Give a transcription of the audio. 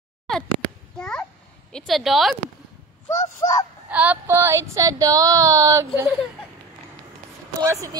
Dog? It's a dog? Apo, it's a dog. Tuwa si.